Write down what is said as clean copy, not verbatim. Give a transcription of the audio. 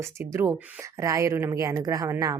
ರಾಯರು ನಮಗೆ ಅನುಗ್ರಹವನ್ನು.